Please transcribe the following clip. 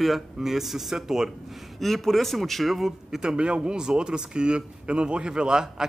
Nesse setor. E por esse motivo, e também alguns outros que eu não vou revelar.